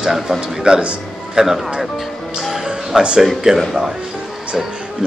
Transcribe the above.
Down in front of me. That is 10 out of 10. I say, get a life. Say, you know.